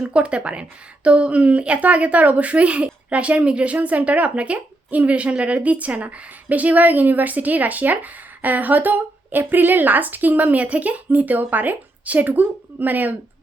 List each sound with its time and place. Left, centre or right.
0.1 s a woman's voice: centre